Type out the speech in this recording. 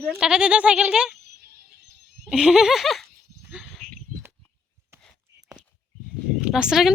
Tata দিয়ে দাও সাইকেলকে। রাস্তাটা কিন্তু।